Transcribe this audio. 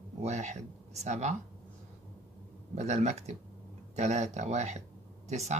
1 7، بدل ما أكتب 3 1 9.